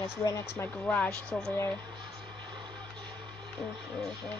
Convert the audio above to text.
It's right next to my garage. It's over there.